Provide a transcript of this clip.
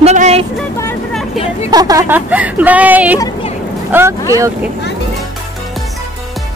Bye bye. Bye. Okay okay.